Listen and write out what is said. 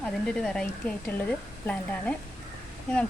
അതിന്റെ ഒരു വെറൈറ്റി ആയിട്ടുള്ളൊരു പ്ലാന്റാണ്. ഇനി നമുക്ക്.